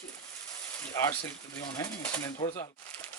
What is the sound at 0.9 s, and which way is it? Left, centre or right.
Speech, centre.